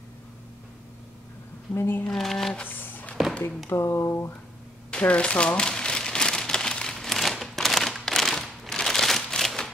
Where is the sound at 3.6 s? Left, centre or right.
Left.